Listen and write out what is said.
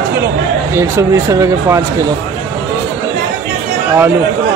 120 रुपये के 5 किलो आलू।